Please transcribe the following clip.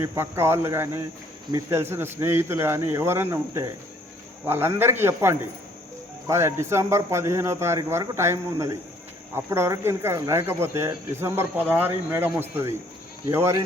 మీ పక్క వాళ్ళు కానీ, మీకు తెలిసిన స్నేహితులు కానీ ఎవరన్నా ఉంటే వాళ్ళందరికీ చెప్పండి. డిసెంబర్ 15వ తారీఖు వరకు టైం ఉన్నది. అప్పటి వరకు ఇంకా లేకపోతే డిసెంబర్ 16 మేడం వస్తుంది. ఎవరి.